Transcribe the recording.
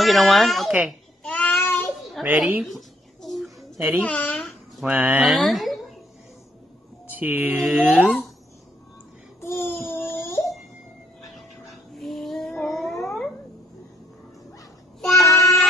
You don't want? Okay. Ready? Ready? One, two, 3, 4, 5.